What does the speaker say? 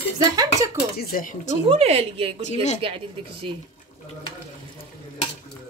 زحمتكم. زحمتي. وقولها لي، قولي لي قاعدين ديك الجهة.